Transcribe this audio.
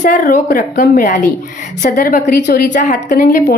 रोख रक्कम मिळाली. सदर बकरी चोरीचा हातकणंगले.